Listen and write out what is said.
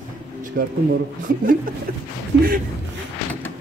Çıkarttım moruk.